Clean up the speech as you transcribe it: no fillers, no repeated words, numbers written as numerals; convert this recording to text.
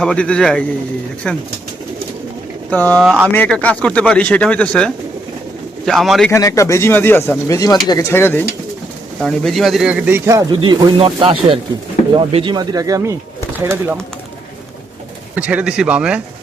খাবার দিতে যাই, এই দেখছেন। তা আমি একটা কাজ করতে পারি, সেটা হইতেছে যে আমার এখানে একটা বেজি মাদি আছে, আমি বেজি মাদিটাকে ছেড়ে দিই, কারণ এই বেজি মাদিটাকে দেখা যদি ওই নটটা আসে আর কি, ওই আমার বেজি মাদিটাকে আমি ছেড়ে দিলাম, ছেড়ে দিছি বামে।